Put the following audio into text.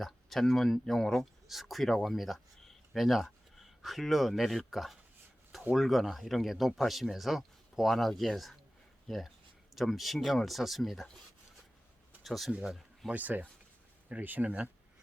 전문 용어로 squee라고 합니다. 왜냐, 흘러내릴까 돌거나 이런 게 높아심에서 보완하기 위해서 좀 신경을 썼습니다. 좋습니다. 멋있어요. 이렇게 신으면.